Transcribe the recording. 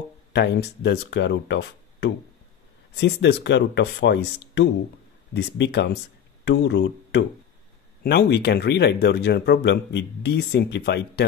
Times the square root of 2. Since the square root of 4 is 2, this becomes 2 root 2. Now we can rewrite the original problem with these simplified terms.